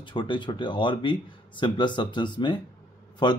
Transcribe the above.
छोटे छोटे और भी सिंपलर सब्सटेंस में फर्दर।